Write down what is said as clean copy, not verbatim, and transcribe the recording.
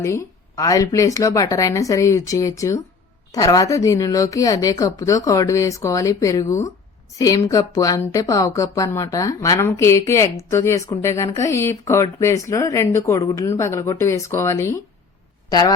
Oil place లో butter అయినా సరే యూజ్ చేయొచ్చు. తర్వాత దీనిలోకి అదే కప్పుతో కర్డ్ వేసుకోవాలి. పెరుగు సేమ్ కప్పు అంటే పావు కప్పు అనమాట. మనం కేక్ ఎగ్ తో చేసుకుంటే కనుక ఈ కర్డ్ ప్లేస్ లో 2 కోడిగుడ్లను పగలగొట్టి వేసుకోవాలి. తర్వాత.